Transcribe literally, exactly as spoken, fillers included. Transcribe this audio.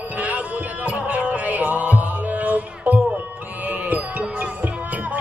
เท้ากูจะต้องมาทักไง อ๋อ งามโพด นี่